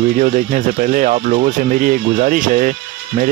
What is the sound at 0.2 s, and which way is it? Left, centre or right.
Speech, right.